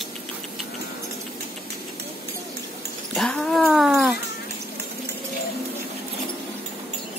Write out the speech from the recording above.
Ya.